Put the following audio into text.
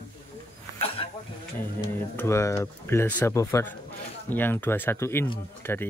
Ini 12 subwoofer yang 21 in dari